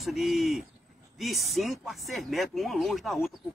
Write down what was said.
De 5 a 6 metros, uma longe da outra.